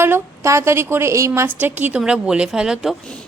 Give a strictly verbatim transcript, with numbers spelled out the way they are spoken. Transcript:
চলো তাড়াতাড়ি করে এই মাছটা কি তোমরা বলে ফেলো তো।